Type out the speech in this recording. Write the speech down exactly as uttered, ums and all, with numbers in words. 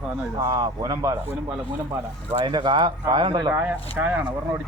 സാധനം ഇത്. ആ, കൂനമ്പാല. കൂനമ്പാല, കൂനമ്പാല. അപ്പൊ അതിന്റെ കാ കായ ഉണ്ടല്ലോ. കായ കായാണ് ഒരെണ്ണം.